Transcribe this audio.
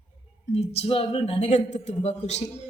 ನಿಜವಾಗ್ಲೂ ನನಗಂತೂ ತುಂಬ ಖುಷಿ.